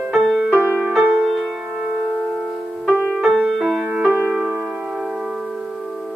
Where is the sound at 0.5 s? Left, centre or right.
Left.